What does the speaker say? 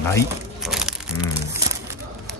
ない。うん。